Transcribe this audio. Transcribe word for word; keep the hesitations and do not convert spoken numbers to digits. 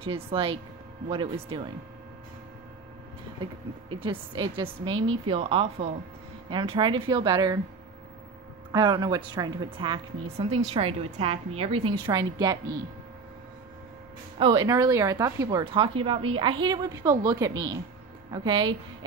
Is like what it was doing. Like, it just, it just made me feel awful. And I'm trying to feel better. I don't know what's trying to attack me. Something's trying to attack me. Everything's trying to get me. Oh, and earlier I thought people were talking about me. I hate it when people look at me, okay?